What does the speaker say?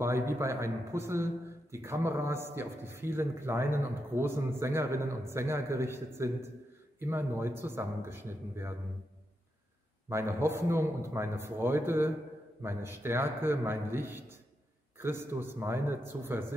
Wie bei einem Puzzle die Kameras, die auf die vielen kleinen und großen Sängerinnen und Sänger gerichtet sind, immer neu zusammengeschnitten werden. Meine Hoffnung und meine Freude, meine Stärke, mein Licht, Christus meine Zuversicht.